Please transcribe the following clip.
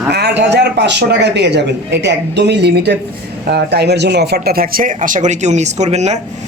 8500 টাকায় পেয়ে যাবেন। এটা একদমই লিমিটেড টাইমের জন্য অফারটা থাকছে, আশা করি কেউ মিস করবেন না।